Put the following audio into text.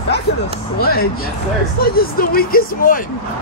Back to the sledge. Yes, sir. The sledge is the weakest one.